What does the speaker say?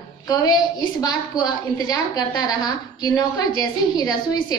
कौवे इस बात को इंतजार करता रहा कि नौकर जैसे ही रसोई से।